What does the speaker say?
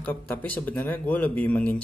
Tapi sebenarnya gue lebih mengincar.